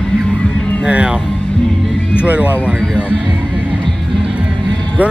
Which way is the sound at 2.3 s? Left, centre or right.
Right.